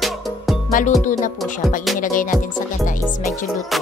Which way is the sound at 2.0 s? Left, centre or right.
Left.